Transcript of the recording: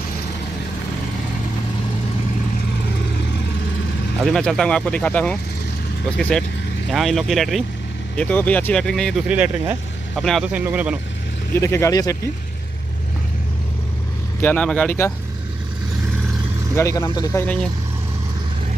अभी मैं चलता हूँ, आपको दिखाता हूँ उसकी सेट। यहाँ इन लोग की लेटरिंग, ये तो अभी अच्छी लेटरिंग नहीं है, दूसरी लेटरिंग है, अपने हाथों से इन लोगों ने बनो। ये देखिए गाड़ी है सेट की, क्या नाम है गाड़ी का, गाड़ी का नाम तो लिखा ही नहीं है।